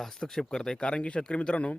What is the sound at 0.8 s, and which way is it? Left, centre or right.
Speech, left.